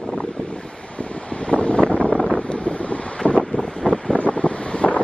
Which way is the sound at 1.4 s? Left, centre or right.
Left.